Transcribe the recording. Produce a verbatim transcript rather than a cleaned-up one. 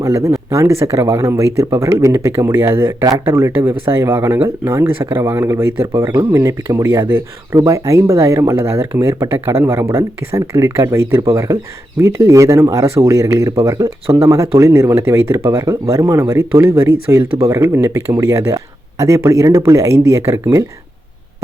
அல்லது நான்கு சக்கர வாகனம் வைத்திருப்பவர்கள் விண்ணப்பிக்க முடியாது. டிராக்டர் உள்ளிட்ட விவசாய வாகனங்கள், நான்கு சக்கர வாகனங்கள் வைத்திருப்பவர்களும் விண்ணப்பிக்க முடியாது. ரூபாய் ஐம்பதாயிரம் அல்லது அதற்கு மேற்பட்ட கடன் வரம்புடன் கிசான் கிரெடிட் கார்டு வைத்திருப்பவர்கள், வீட்டில் ஏதேனும் அரசு ஊழியர்கள் இருப்பவர்கள், சொந்தமாக தொழில் நிறுவனத்தை வைத்திருப்பவர்கள், வருமான வரி, தொழில் வரி செலுத்துபவர்கள் விண்ணப்பிக்க முடியாது. அதேபோல் இரண்டு புள்ளி ஐந்து ஏக்கருக்கு மேல்.